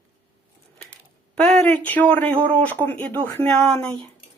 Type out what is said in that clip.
Перець чорний горошком і духмяний.